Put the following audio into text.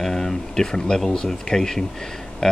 different levels of caching.